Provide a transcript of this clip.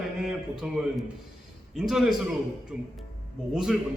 보통은 인터넷으로 좀 뭐 옷을 본다.